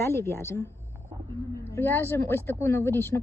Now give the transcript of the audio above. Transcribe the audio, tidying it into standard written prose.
Далі в'яжемо. В'яжемо ось таку новорічну.